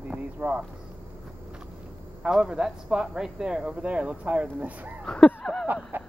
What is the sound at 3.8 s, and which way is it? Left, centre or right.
Speech, right.